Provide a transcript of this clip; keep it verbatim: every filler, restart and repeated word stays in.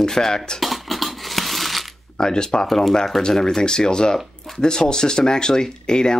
In fact, I just pop it on backwards and everything seals up. This whole system actually, eight ounce.